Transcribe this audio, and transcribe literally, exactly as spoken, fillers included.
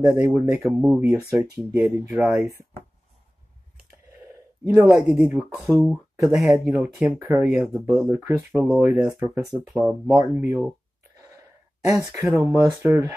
That they would make a movie of thirteen Dead End Drive. You know, like they did with Clue, because they had, you know, Tim Curry as the butler, Christopher Lloyd as Professor Plum, Martin Mull as Colonel Mustard.